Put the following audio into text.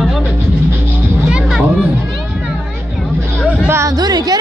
Panduri.